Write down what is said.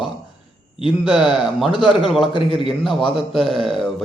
இந்த மனுதாரர்கள் வழக்கறிஞர் என்ன வாதத்தை